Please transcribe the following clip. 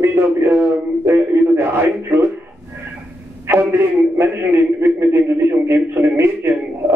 Wieder der Einfluss von den Menschen, mit denen du dich umgibst, von den Medien.